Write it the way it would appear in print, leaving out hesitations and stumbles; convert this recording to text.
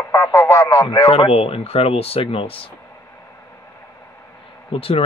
Incredible, incredible signals. We'll tune